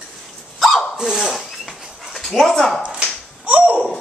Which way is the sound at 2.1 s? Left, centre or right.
Centre.